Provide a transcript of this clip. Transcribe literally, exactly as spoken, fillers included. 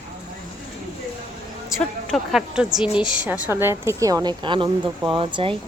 ছোট্ট খাট্ট জিনিস আসলে থেকে অনেক আনন্দ পাওয়া যায়।